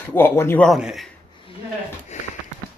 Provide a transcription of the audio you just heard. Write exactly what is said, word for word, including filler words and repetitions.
What, when you were on it? Yeah.